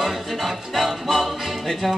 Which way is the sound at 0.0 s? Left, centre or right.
Centre.